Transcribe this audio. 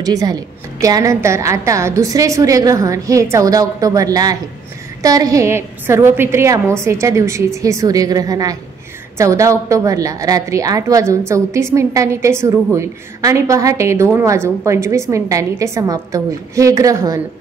झाले. त्यानंतर आता दुसरे सूर्यग्रहण हे 14 ऑक्टोबरला आहे. तर हे सर्वपित्री अमावस्येच्या दिवशीच हे सूर्यग्रहण आहे. 14 ऑक्टोबरला रात्री 8 वाजून 34 मिनिटांनी ते सुरू होईल आणि पहाटे 2 वाजून 25 मिनिटांनी ते समाप्त होईल. हे ग्रहण.